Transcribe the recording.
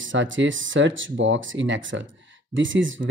Such a search box in Excel. This is